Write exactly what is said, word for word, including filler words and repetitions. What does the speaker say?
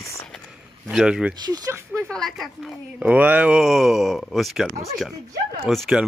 Bien joué. Je suis sûre que je pourrais faire la quatre, mais... Ouais, oh, oh, on se calme, on se calme. On se calme.